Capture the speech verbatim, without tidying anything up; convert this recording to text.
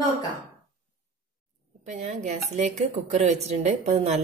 നോക്കാം. ഇപ്പം ഞാൻ ഗ്യാസിലേക്ക് കുക്കർ വെച്ചിട്ടുണ്ട്. ഇപ്പം അത് നല്ല